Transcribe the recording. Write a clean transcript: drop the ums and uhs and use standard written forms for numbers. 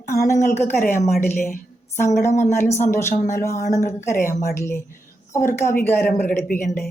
ആണുങ്ങൾക്ക് കരയാൻ പാടില്ലേ? സങ്കടം വന്നാലും സന്തോഷം വന്നാലും ആണുങ്ങൾക്ക് കരയാൻ പാടില്ലേ? അവർക്ക് ആ വികാരം പ്രകടിപ്പിക്കണ്ടേ?